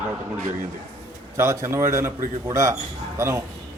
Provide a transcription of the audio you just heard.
రావటం కూడా జరిగింది. చాలా చిన్నవాడు అయినప్పటికీ కూడా తను